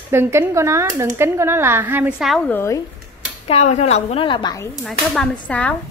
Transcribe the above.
Đường kính của nó là 26,5, cao và sâu lòng của nó là 7, mã số 36.